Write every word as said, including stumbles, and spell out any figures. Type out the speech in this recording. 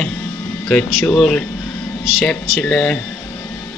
Căciuli, șepcile.